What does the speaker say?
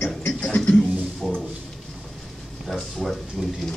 Can help you move forward. That's what Juneteenth.